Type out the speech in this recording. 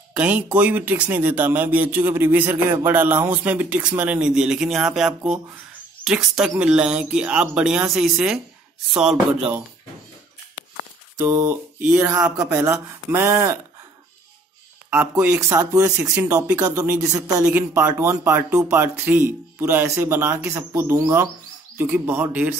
कहीं कोई भी ट्रिक्स नहीं देता। मैं BHU के प्रीवियस ईयर के पेपर डाला हूँ, उसमें भी ट्रिक्स मैंने नहीं दिए, लेकिन यहाँ पे आपको ट्रिक्स तक मिल रहे हैं कि आप बढ़िया से इसे सॉल्व कर जाओ। तो ये रहा आपका पहला। मैं आपको एक साथ पूरे 16 टॉपिक का तो नहीं दे सकता, लेकिन part 1, part 2, part 3 पूरा ऐसे बना के सबको दूंगा, क्योंकि बहुत ढेर।